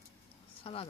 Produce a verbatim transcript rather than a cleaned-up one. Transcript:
サラダ。